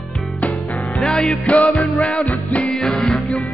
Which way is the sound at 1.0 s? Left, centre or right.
Centre.